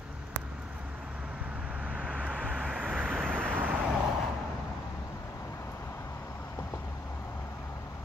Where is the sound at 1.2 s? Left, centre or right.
Centre.